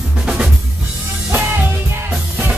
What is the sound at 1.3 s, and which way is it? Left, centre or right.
Music, right.